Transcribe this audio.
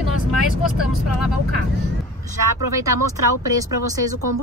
Nós mais gostamos para lavar o carro. Já aproveitar e mostrar o preço para vocês do combustível.